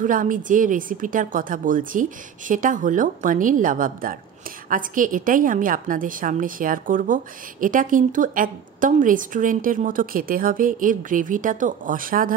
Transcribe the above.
আমি যে রেসিপিটার কথা বলছি সেটা হলো পনির লাবাবদার। আজকে এটাই আমি আপনাদের সামনে শেয়ার করব। এটা কিন্তু একদম রেস্টুরেন্টের মতো খেতে হবে। এর গ্রেভিটা তো অসাধারণ।